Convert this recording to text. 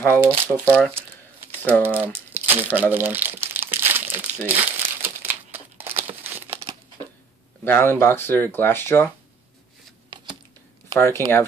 Holo so far. So, looking for another one. Let's see. Battling Boxer Glassjaw. Fire King.